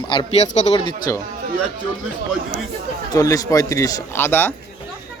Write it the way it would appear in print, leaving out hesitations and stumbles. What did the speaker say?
আর পেঁয়াজ কত করে দিচ্ছ? পেঁয়াজ 40-35। 40-35। আদা?